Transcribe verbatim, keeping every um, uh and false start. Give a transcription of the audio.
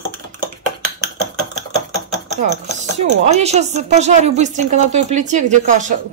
Так, все. А я сейчас пожарю быстренько на той плите, где каша.